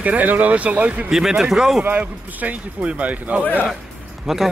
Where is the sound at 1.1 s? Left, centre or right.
Centre.